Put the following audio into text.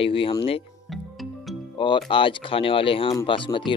हुई हमने, और आज खाने वाले हैं हम बासमती।